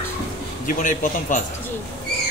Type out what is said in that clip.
জীবনে এই প্রথম ফার্স্ট? জি।